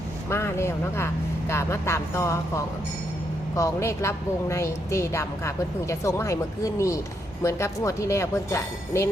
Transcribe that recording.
มาแล้วเนาะค่ะกะมาตามต่อของเลขลับวงในเจดำค่ะ เพิ่นเพิ่งจะส่งมาให้เมื่อคืนนี้เหมือนกับงวดที่แล้วเพิ่นจะเน้น